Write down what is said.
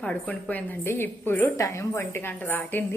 పడుకుని పోయిందండి. ఇప్పుడు టైం 1 గంట దాటింది.